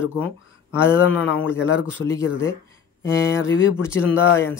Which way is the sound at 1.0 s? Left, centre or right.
Left.